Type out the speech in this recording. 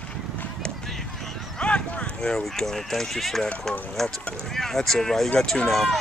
There we go. Thank you for that call. That's it. That's it, right? You got two now.